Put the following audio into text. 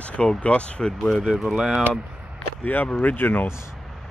It's called Gosford, where they've allowed the Aboriginals.